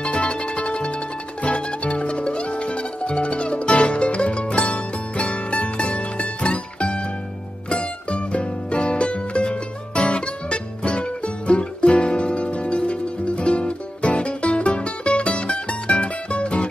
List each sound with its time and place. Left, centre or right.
0.0 s music: left